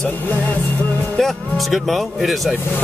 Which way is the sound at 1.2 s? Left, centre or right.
Centre.